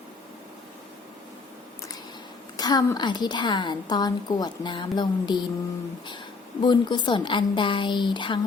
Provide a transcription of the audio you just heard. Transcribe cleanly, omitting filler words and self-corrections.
คำอธิษฐานตอนกรวดน้ำลงดิน บุญกุศลอันใดทั้ง